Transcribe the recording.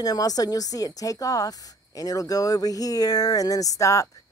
And then all of a sudden you'll see it take off, and it'll go over here and then stop.